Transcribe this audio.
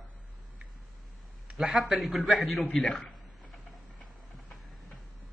لاحظت اللي كل واحد يلوم في الآخر.